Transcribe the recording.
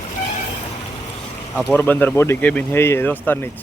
આ Porbandar body cabin હે, એ દોસ્તારની જ.